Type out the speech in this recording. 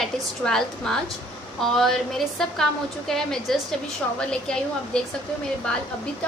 That is 12 March और मेरे सब काम हो चुके हैं। मैं जस्ट अभी शॉवर लेके आई हूँ। आप देख सकते हो मेरे बाल अभी तक।